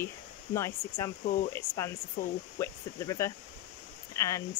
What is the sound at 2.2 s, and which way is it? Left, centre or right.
Speech, left.